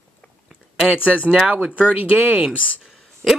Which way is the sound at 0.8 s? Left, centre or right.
Right.